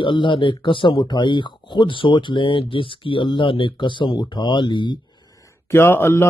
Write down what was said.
अल्लाह ने कसम उठाई, खुद सोच लें, जिसकी अल्लाह ने कसम उठा ली, क्या अल्लाह।